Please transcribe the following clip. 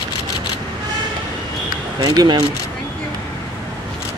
Thank you ma'am. Thank you.